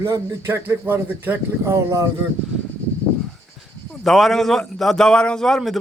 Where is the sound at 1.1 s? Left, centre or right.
Right.